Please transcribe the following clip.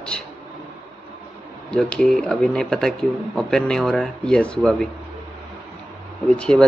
जो कि अभी नहीं पता क्यों ओपन नहीं हो रहा है। यस हुआ अभी 6 बजे।